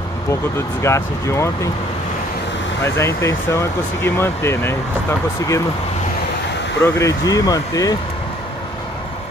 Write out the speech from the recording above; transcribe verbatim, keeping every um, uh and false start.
Um pouco do desgaste de ontem, mas a intenção é conseguir manter, né? A gente está conseguindo progredir, manter.